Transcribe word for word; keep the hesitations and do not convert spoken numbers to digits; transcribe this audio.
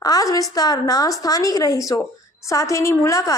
આ જ વિસ્તારના સ્થાનિક રહીશો સાથેની મુલાકાત.